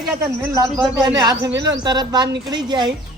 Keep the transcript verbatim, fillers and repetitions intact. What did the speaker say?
ગયા તા ને મેં લાલભા બેને હાથ મેલ્યો ને તરત બહાર નીકળી ગયા.